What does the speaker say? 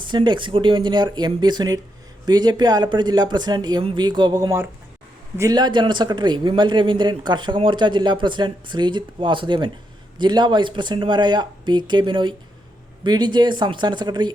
Assistant executive engineer MB Sunil, BJP Alappuzha ജില്ലാ president MV Gopakumar, ജില്ലാ general secretary Vimal Raveendran, കർഷക മോർച്ച ജില്ലാ president Sreejith Vasudevan, ജില്ലാ വൈസ് പ്രസിഡന്റുമാരായ PK Binoy, BDJS സംസ്ഥാന സെക്രട്ടറി.